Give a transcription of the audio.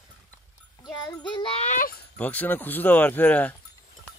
Geldiler. Baksana kuzu da var Pera.